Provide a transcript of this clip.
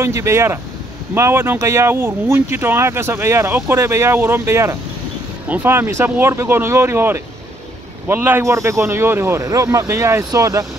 Ji ɓe yara. Ma waɗon ka yaourt, munciton haa gasa ɓe yara, okkoree ɓe yaourt on ɓe yara. On faami? Sabu worɓe goo no yoori hoore. Wallahi worɓe goo no yoori hoore. Rewɓe maɓɓe yahay sooda.